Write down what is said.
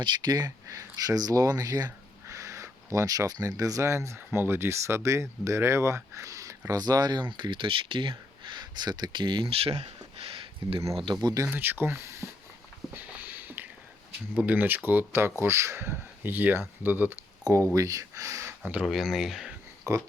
Очки, шезлонги, ландшафтний дизайн, молоді сади, дерева, розаріум, квіточки, все таке інше. Йдемо до будиночку. В будиночку також є додатковий дров'яний котел.